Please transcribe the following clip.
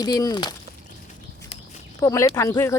ดิน พวกเมล็ดพันธุ์พืชเขา